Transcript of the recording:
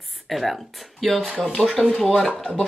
event. Jag ska borsta mitt hår, borsta.